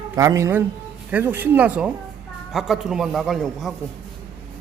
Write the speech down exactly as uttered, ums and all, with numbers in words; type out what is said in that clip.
라미는 계속 신나서 바깥으로만 나가려고 하고.